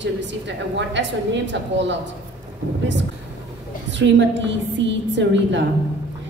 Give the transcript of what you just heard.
And receive the award as your names are called out. Please. Srimati C. Tsarila.